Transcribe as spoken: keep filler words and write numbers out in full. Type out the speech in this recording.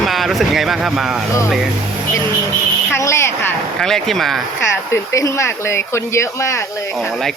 มารู้สึกยังไงบ้างครับมาร้องเพลง เป็นครั้งแรกค่ะ ครั้งแรกที่มา ค่ะ ตื่นเต้นมากเลย คนเยอะมากเลยค่ะ อ๋อหลาย